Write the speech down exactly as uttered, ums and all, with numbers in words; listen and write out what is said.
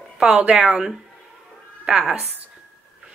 fall down fast.